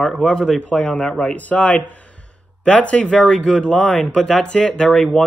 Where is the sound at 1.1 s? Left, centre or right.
Left.